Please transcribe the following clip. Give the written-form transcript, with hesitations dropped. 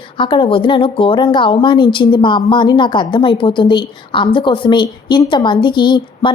అక్కడ వదినను ఘోరంగా అవమానించింది మా అమ్మ అని నాకు అర్థమైపోతుంది. అందుకోసమే ఇంతమందికి మన.